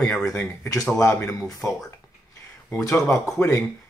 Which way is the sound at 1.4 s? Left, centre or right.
Centre.